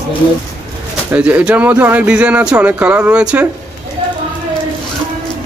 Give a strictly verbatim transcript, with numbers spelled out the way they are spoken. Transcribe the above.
এই যে এটার মধ্যে অনেক ডিজাইন আছে, অনেক কালার রয়েছে।